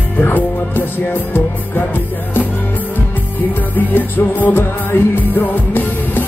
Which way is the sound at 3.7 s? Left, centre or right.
Left.